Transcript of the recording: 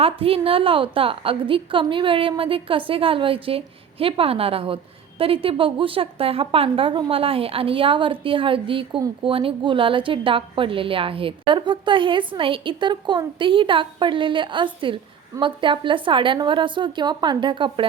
हातही न लावता अगदी कमी वेळेमध्ये कसे घालवायचे हे पाहणार आहोत. तर इथे बघू शकताय, हा पांढरा रुमाल आहे आणि यावरती हळदी, कुंकू आणि गुलालाचे डाग पडलेले आहेत. तर फक्त हेच नाही, इतर कोणतेही डाग पडलेले असतील, मग ते आपल्या साड्यांवर असो किंवा पांढऱ्या कपड्यांवर.